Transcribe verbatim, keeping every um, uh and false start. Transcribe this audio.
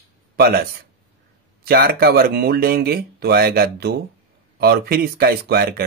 Plus चार का वर्गमूल लेंगे तो आएगा दो और फिर इसका स्क्वायर कर।